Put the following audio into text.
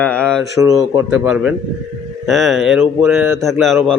শুরু করতে পারবেন। হ্যাঁ, এর উপরে থাকলে আরও ভালো।